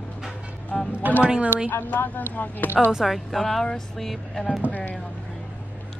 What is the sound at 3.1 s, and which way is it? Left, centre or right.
Speech, centre.